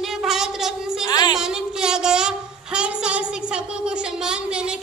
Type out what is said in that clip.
भारत रत्न से सम्मानित किया गया। हर साल शिक्षकों को सम्मान देने।